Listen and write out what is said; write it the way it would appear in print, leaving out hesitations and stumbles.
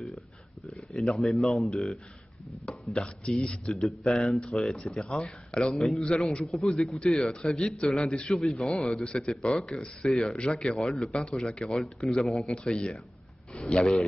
Énormément d'artistes, de peintres, etc. Alors je vous propose d'écouter très vite l'un des survivants de cette époque, c'est Jacques Hérold, le peintre Jacques Hérold, que nous avons rencontré hier. Il y avait